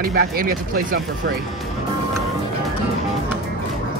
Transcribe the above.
Money back and we have to play some for free.